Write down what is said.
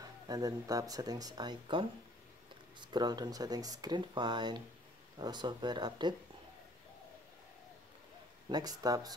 And then tap settings icon, scroll down settings screen, find software update. Next, tap